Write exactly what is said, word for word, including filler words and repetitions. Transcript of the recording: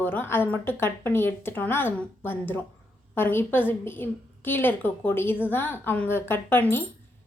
வரும். அதை மட்டும் கட் பண்ணி எடுத்துட்டோன்னா அது வந்துடும். பாருங்கள், இப்போ கீழே இருக்க கோடு இதுதான் அவங்க கட் பண்ணி.